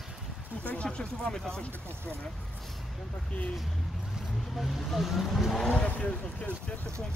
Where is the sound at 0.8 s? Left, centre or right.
Centre.